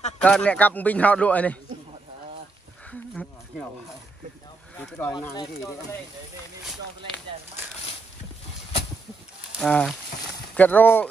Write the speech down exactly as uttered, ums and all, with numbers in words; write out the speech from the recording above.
Còn nè cặp pin họ lụa này. À, cái rô.